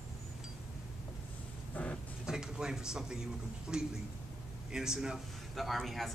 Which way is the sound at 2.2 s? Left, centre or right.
Centre.